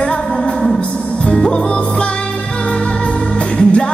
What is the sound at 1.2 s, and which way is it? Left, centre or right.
Music, centre.